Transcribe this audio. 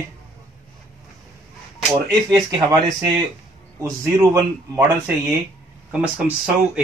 और FPS के हवाले से उस 01 मॉडल से ये कम से कम 100।